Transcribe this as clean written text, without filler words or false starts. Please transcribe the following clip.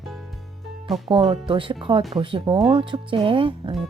벚꽃도 실컷 보시고 축제.